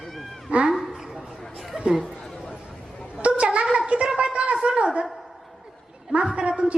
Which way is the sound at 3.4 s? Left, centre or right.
Right.